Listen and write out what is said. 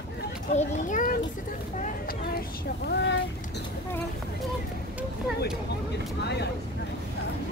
Medium.